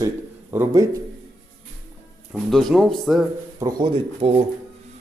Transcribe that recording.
Робити, должно все проходить по.